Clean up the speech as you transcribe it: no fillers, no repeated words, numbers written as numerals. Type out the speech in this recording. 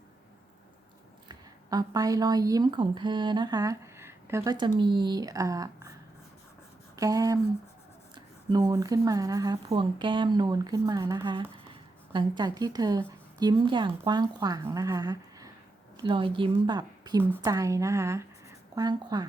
ต่อไปรอยยิ้มของเธอนะคะ เธอก็จะมี แก้ม นูนขึ้นมานะคะ พวงแก้มนูนขึ้นมานะคะ หลังจากที่เธอยิ้มอย่างกว้างขวางนะคะ รอยยิ้มแบบพิมพ์ใจนะคะ กว้างขวาง